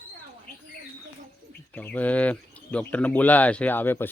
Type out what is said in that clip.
તો હવે ડૉક્ટરને બોલાયા છે, આવે પછી.